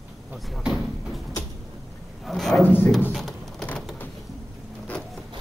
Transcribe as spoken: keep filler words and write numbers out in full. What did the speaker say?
Ninety-six.